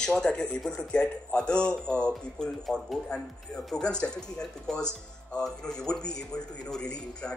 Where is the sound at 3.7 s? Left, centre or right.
Centre.